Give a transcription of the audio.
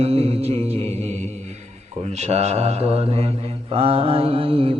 নবীজি, কোন সাধনে পাইব।